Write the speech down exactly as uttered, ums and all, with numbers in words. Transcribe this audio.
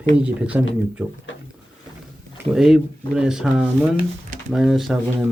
페이지 백삼십육 쪽. a분의 삼은 마이너스 사분의.